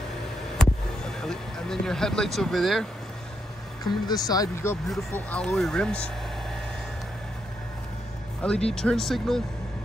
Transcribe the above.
And then your headlights over there. Coming to the side, we got beautiful alloy rims. LED turn signal.